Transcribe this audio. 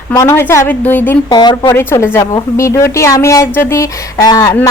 মনে হয় যে আমি 2 দিন পর পরে চলে যাব। ভিডিওটি আমি আজ যদি না।